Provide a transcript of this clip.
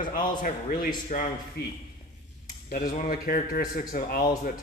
Owls have really strong feet. That is one of the characteristics of owls that